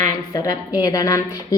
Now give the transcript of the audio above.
Answer ഏതാണ്?